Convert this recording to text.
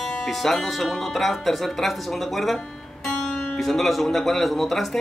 Pisando segundo traste, tercer traste, segunda cuerda. Pisando la segunda cuerda en el segundo traste.